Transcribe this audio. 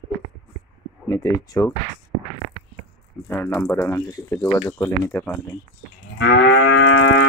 নিতে ইচ্ছুক, আপনার নাম্বারে আমাদের সাথে যোগাযোগ করলে নিতে পারবেন।